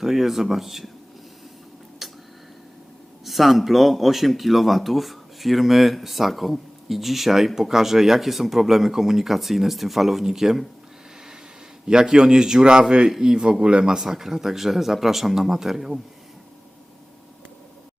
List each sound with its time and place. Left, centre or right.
0.0 s speech: centre
2.0 s tick-tock: centre
3.2 s speech: centre
11.9 s a man's voice: centre